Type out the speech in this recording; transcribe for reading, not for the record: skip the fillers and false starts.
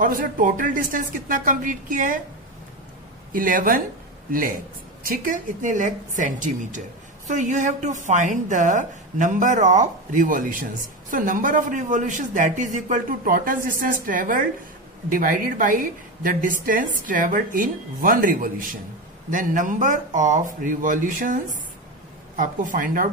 और उसने total distance कितना complete किया है, 11 lakhs, ठीक है, इतने lakh centimetre. So you have to find the number of revolutions. So number of revolutions, that is equal to total distance travelled divided by the distance travelled in one revolution. Then number of revolutions आपको find out.